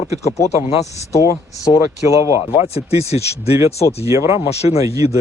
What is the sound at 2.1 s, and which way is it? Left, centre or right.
Speech, right.